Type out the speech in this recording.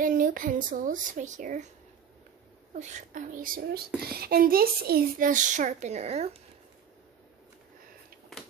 New pencils right here. Erasers. And this is the sharpener.